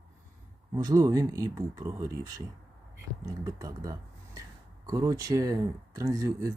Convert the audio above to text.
Можливо, він і був прогорівший. Якби так, да. Коротше,